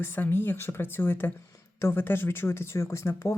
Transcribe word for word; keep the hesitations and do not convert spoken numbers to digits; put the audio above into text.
Ви самі, якщо працюєте, то ви теж відчуєте цю якусь наповненість.